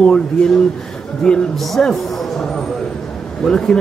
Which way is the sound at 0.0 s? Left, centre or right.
Centre.